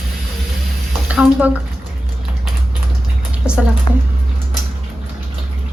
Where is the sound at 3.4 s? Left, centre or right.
Centre.